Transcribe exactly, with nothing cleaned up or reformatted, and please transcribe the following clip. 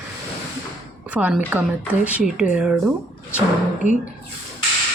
Formica ಮತ್ತು sheet ಎರಡು ಚೆನ್ನಾಗಿ.